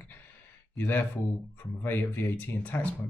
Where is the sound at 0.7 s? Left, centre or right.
Left.